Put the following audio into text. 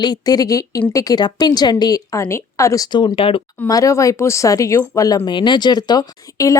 తిరిగి ఇంటికి రప్పించండి అని అరుస్తూ ఉంటాడు. మరోవైపు సరియు వాళ్ళ మేనేజర్తో ఇలా.